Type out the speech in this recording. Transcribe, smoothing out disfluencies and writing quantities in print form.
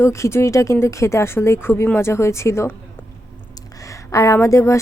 তো খিচুড়িটা কিন্তু খেতে আসলেই খুবই মজা হয়েছিল। আর আমাদের।